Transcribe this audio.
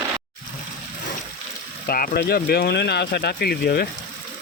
તો આપણે જો બેહોને ને આશા ટાંકી લીધી હવે.